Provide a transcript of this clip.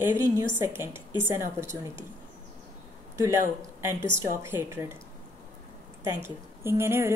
Every new second is an opportunity to love and to stop hatred. Thank you. ഇങ്ങനെ ഒരു